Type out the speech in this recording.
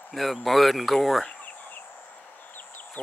No blood and gore.